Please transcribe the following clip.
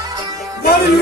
What are you